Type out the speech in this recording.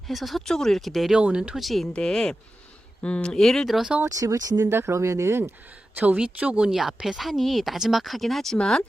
해서 서쪽으로 이렇게 내려오는 토지인데, 예를 들어서 집을 짓는다 그러면은 저 위쪽은 이 앞에 산이 나지막하긴 하지만